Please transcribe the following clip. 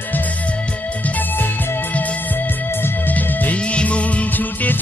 এই মন ছুটে।